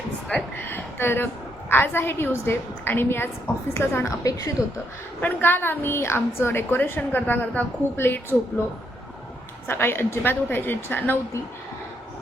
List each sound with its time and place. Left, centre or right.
0.6 s a sound: left
1.7 s a woman's voice: left
5.2 s a woman's voice: left
9.6 s a woman's voice: left